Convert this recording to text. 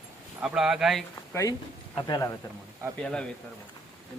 આપણે આ ગાય કઈ? આ પહેલા વેતરમાં. આ પહેલા વેતરમાં.